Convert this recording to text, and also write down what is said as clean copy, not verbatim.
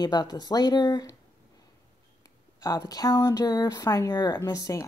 About this later. The calendar, find your missing.